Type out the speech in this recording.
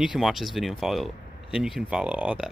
You can watch this video and you can follow all that.